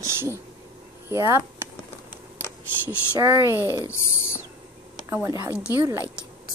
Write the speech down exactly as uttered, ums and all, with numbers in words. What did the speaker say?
She? Yep. She sure is. I wonder how you like it.